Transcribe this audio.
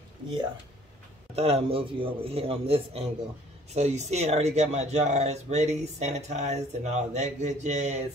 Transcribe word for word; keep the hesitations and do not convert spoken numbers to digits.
Yeah. I thought I'd move you over here on this angle. So you see I already got my jars ready, sanitized, and all that good jazz.